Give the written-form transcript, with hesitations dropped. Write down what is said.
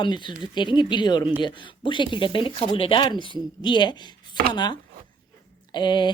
Tahammülsüzlüklerini biliyorum diyor. Bu şekilde beni kabul eder misin diye sana.